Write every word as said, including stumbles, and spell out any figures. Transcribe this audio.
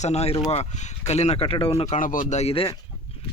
ಇರುವ ಕಲ್ಲಿನ ಕಟ್ಟಡವನ್ನು ಕಾಣಬಹುದಾಗಿದೆ.